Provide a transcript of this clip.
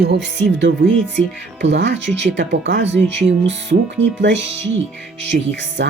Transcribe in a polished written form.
Його всі вдовиці, плачучи та показуючи йому сукні й плащі, що їх сам.